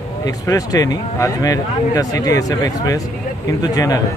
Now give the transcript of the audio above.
Express ট্রেনই, আজমের intercity SF express, কিন্তু general.